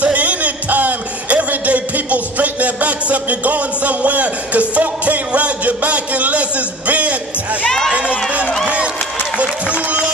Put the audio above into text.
Say anytime, every day people straighten their backs up, you're going somewhere, because folk can't ride your back unless it's bent. And it's been bent for too long.